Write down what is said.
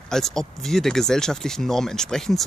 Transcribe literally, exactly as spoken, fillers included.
Als ob wir der gesellschaftlichen Norm entsprechen.